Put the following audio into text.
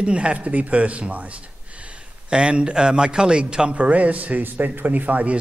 Didn't have to be personalised. And my colleague Tom Perez, who spent 25 years